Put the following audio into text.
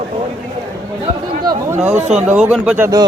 949 10.